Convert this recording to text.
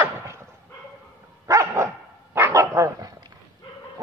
(no speech)